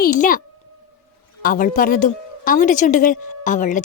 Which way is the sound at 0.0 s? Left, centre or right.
Left.